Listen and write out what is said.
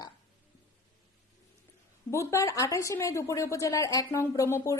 বুধবার 28শে মে দুপুরে উপজেলার ১ নং ব্রহ্মপুর